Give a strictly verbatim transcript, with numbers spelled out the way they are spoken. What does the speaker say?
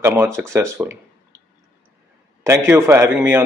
Come out successful. Thank you for having me on.